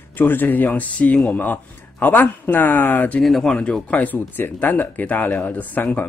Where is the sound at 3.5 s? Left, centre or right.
Centre.